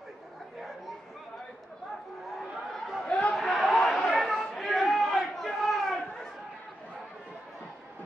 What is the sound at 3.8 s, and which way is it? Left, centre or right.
Chatter, centre.